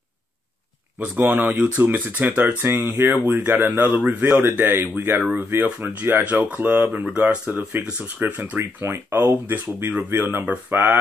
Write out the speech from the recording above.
What's going on YouTube? Mr. 1013 here. We got another reveal today. We got a reveal from the G.I. Joe Club in regards to the figure subscription 3.0. This will be reveal number 5.